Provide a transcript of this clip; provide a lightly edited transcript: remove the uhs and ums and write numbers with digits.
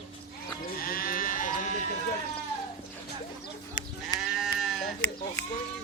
Sanki aslan gibi.